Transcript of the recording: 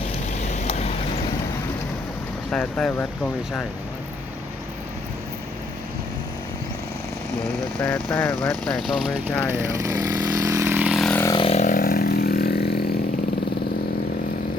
แต่แต้แวดก็ไม่ใช่นะ เหมือนกับแต่แต้แวดแต่ก็ไม่ใช่ครับผม